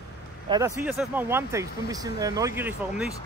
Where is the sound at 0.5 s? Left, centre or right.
Centre.